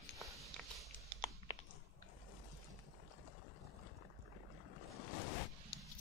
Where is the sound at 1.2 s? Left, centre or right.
Centre.